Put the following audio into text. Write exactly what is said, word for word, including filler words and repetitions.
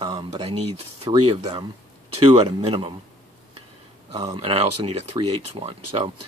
Um, but I need three of them, two at a minimum, um, and I also need a three eighths one. So.